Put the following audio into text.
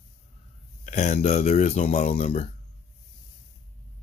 And there is no model number.